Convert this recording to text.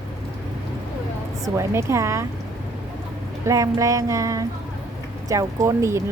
สวยไหมคะ 靚唔靚啊？就過年。